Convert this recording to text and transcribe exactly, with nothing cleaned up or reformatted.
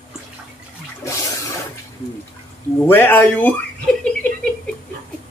Where are you?